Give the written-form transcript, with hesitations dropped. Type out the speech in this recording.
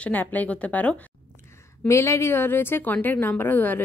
Apply করতে পারো। Mail ID দেওয়া রয়েছে, কন্ট্যাক্ট নাম্বারও দেওয়া রয়েছে।